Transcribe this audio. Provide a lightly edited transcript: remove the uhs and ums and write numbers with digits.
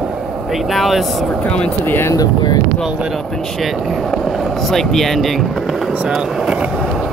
Like now we're coming to the end of where it's all lit up and shit. It's like the ending. So.